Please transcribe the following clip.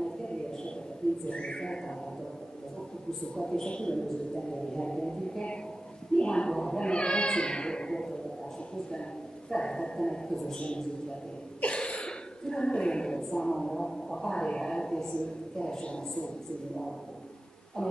Egy kedélyes fekete pincérből feltárhatta az oktopuszokat és a különböző tengeri herkentyűket, néhány pohár remek racina bor kóstolgatása közben felvetettem egy közös lemez ötletét. Külön öröm volt számomra a pár éve elkészült Keresem a szót című album, amely